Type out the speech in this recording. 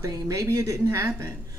Maybe it didn't happen.